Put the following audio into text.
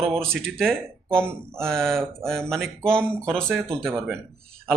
বড় সিটিতে কম মানে কম খরচে তুলতে পারবেন।